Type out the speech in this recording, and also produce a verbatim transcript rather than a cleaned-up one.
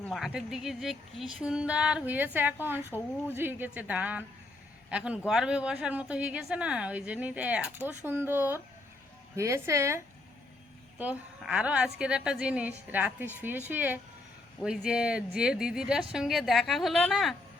মাঠের দিকে যে কি সুন্দর হয়েছে, এখন সবুজ হয়ে গেছে ধান, এখন গর্ভে বসার মতো হয়ে গেছে না, ওই জন্যই তো এত সুন্দর হয়েছে। তো আরও আজকের একটা জিনিস, রাতে শুয়ে শুয়ে ওই যে যে দিদিটার সঙ্গে দেখা হলো না।